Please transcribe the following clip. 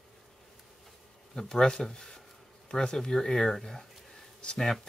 The breath of your air to snap